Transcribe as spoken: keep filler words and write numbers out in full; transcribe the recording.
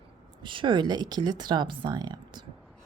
Şöyle ikili trabzan yaptım.